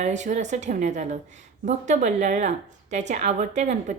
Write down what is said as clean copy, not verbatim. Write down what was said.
बल्लाळेश्वर असं ठेवण्यात आलं. भक्त बल्लाळला त्याच्या आवडत्या गणपती.